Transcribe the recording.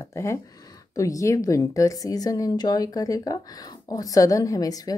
है, तो ये winter season enjoy करेगा और सदर्न हेमिस्फीयर।